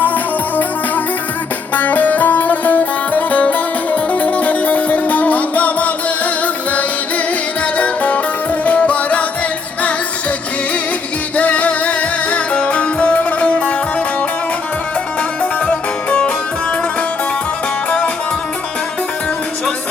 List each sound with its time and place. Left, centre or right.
0.0 s music: left
7.8 s music: left
11.3 s music: left
15.6 s music: left